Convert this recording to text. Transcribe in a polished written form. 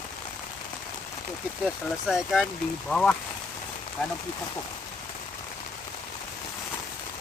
Untuk kita selesaikan di bawah kanopi pokok.